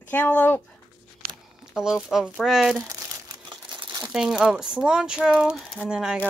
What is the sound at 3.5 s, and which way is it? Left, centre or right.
Crumpling, right.